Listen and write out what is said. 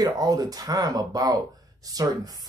All the time about certain